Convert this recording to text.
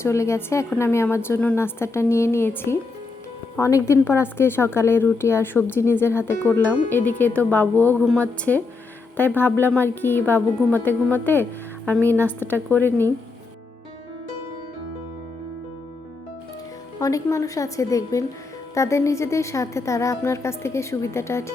চলে গেছে। এখন আমি আমার জন্য নাস্তাটা নিয়ে নিয়েছি। অনেক দিন পর আজকে সকালে রুটি আর সবজি নিজের হাতে করলাম। এদিকে তো বাবুও ঘুমাচ্ছে, তাই ভাবলাম আর কি বাবু ঘুমাতে ঘুমাতে আমি নাস্তাটা করে নিই। অনেক মানুষ আছে দেখবেন তাদের নিজেদের স্বার্থে তারা আপনার কাছ থেকে সুবিধাটা।